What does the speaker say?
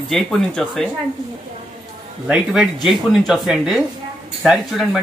జైపూర్ నుంచి వస్తాయి, light weight Jaipur నుంచి వస్తాయండి. శారీ చూడండి.